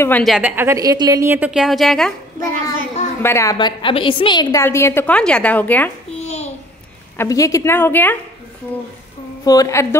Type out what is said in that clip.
1 ज़्यादा। अगर एक ले लिए तो क्या हो जाएगा? बराबर। बराबर। अब इसमें एक डाल दिए तो कौन ज़्यादा हो गया? ये। अब ये कितना हो गया? 4। और दो।